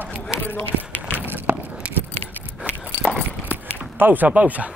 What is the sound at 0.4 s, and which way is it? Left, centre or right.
Run, left.